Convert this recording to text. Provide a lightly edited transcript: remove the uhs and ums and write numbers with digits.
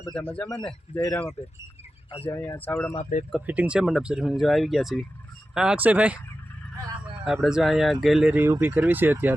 બધા મજામાં ને? જય રામ. આપે આજે અહીંયા ચાવડામાં આપણે એક ફિટિંગ છે મંડપ સર્વિસ, જો આવી ગયા છે. હા અક્ષયભાઈ, આપણે જો અહીંયા ગેલેરી ઊભી કરવી છે અત્યારે.